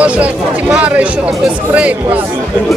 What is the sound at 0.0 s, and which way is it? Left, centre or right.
Speech, centre.